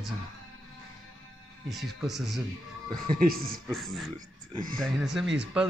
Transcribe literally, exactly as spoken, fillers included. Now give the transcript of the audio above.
Зъбите. И си изпъса зъбите. И си изпъса зъбите. Да, и не са ми изпадали.